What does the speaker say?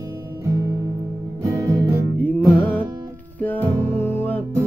Di matamu aku.